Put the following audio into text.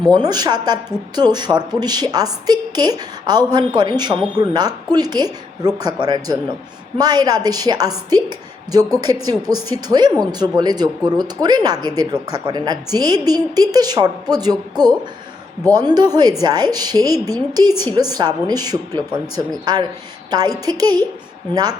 মনসা তার পুত্র সর্পঋষি আস্তিককে আহ্বান করেন সমগ্র নাগকুলকে রক্ষা করার জন্য। মায়ের আদেশে আস্তিক যজ্ঞক্ষেত্রে উপস্থিত হয়ে মন্ত্র বলে যজ্ঞ রোধ করে নাগেদের রক্ষা করেন। আর যে দিনটিতে সর্পযজ্ঞ বন্ধ হয়ে যায় সেই দিনটিই ছিল শ্রাবণের শুক্লপঞ্চমী। আর তাই থেকেই নাগ